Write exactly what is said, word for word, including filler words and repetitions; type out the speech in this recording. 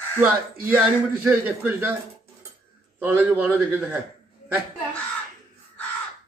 ତୁ ଇଏ ଆଣିବୁ ସେ ଡେକଚିଟା ତଳେ ଯୋଉ ବଡ଼ ଡେକଚି ଦେଖା।